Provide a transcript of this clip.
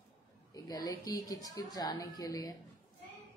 ये गले की किचकिच जाने के लिए।